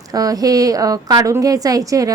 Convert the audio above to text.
हे काढून घ्यायचं आहे चेहऱ्या.